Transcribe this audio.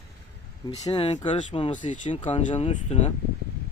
Misinenin karışmaması için kancanın üstüne.